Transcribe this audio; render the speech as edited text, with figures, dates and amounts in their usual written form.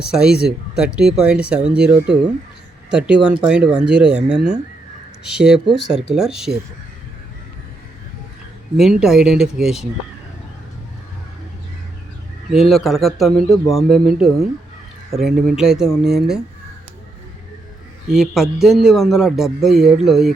Size 30.70 to 31.10 mm. Shape circular shape. Mint identification. దీనిలో కలకత్తా మింటు, బాంబే మింటు రెండు మింట్లు అయితే ఉన్నాయండి. ఈ 1877లో ఈ.